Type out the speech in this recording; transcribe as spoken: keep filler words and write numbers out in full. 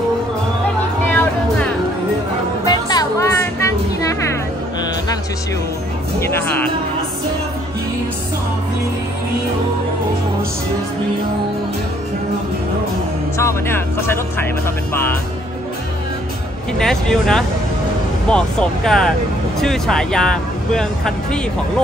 เป็นอีกแนวหนึ่งอ่ะ เป็นแบบว่านั่งกินอาหาร เออ นั่งชิวๆกินอาหาร ชอบอันเนี้ยเขาใช้รถไถมาทำเป็นบาร์ที่เนชวิลล์นะ เหมาะสมกับชื่อฉายาเมืองคันทรีของโลก.